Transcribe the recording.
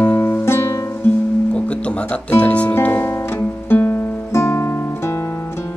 こうグッと曲がってたりすると。